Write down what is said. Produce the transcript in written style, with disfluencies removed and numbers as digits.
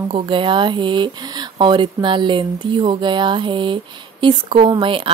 हो गया है और इतना लेंथी हो गया है। इसको मैं।